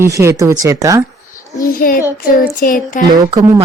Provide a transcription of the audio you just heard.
ఈ హేతువు చేత ఈ హేతు చేత లోకము.